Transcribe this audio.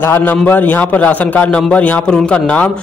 आधार number, यहाँ पर ration card number, यहाँ पर उनका नाम।